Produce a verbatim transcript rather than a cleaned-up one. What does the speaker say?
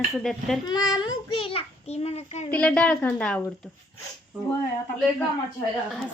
असू द्यात तर. मुगी लागते मला. तिला डाळ कांदा आवडतो. लय कामाची आहे.